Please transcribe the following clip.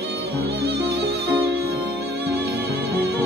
(no speech)